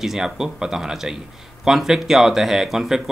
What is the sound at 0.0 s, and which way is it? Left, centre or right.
Speech, centre.